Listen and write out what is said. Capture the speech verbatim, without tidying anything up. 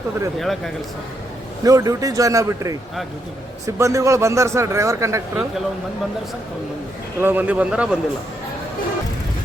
ಹೇಳೋಕ್ಕಾಗಲ್ಲ ಸರ್. ನೀವು duty join ಆಗ್ಬಿಟ್ರಿ? ಹಾಂ, ಡ್ಯೂಟಿ. ಸಿಬ್ಬಂದಿಗಳು ಬಂದಾರ sir, driver, conductor? ಕೆಲವೊಂದು ಮಂದಿ ಬಂದಾರ ಸರ್, ಕೆಲವೊಂದು ಮಂದಿ. ಕೆಲವು ಮಂದಿ ಬಂದಾರ, ಬಂದಿಲ್ಲ.